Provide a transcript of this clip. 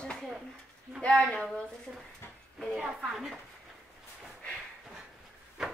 Just kidding. There are no rules except maybe have fun.